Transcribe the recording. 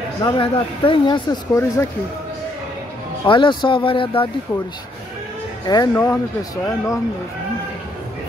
Na verdade, tem essas cores aqui. Olha só a variedade de cores. É enorme, pessoal, é enorme mesmo.